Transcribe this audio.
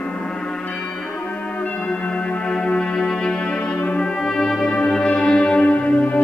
(no speech)